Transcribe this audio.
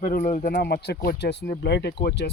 ఎరువులు వెళ్తేనే మచ్చ ఎక్కువ వచ్చేస్తుంది, బ్లైట్ ఎక్కువ వచ్చేస్తుంది.